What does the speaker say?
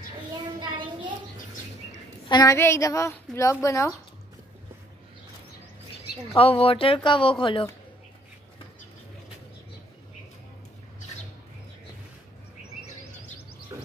ये हम डालेंगे। अनाबिया एक दफ़ा ब्लॉग बनाओ और वाटर का वो खोलो।